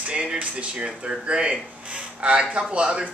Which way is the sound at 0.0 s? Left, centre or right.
Right.